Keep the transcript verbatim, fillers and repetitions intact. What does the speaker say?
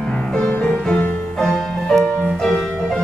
(no speech)